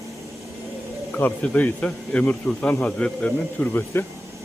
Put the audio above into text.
Karşıda ise Emir Sultan Hazretlerinin türbesi.